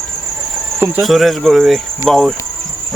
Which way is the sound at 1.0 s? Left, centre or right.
Centre.